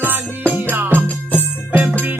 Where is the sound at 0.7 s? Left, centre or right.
Right.